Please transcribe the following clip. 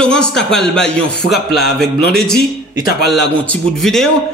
Florence ta pral bay yon frap la avèk Blondedy, li ta pral lage yon ti bout videyo.